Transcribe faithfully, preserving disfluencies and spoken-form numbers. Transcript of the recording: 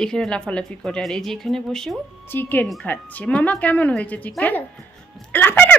এখানে লাফালাফি করে, আর এই যে এখানে বসেও চিকেন খাচ্ছে। মামা কেমন হয়েছে চিকেন? লাফায় না।